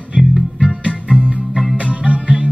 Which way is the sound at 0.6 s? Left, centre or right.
Right.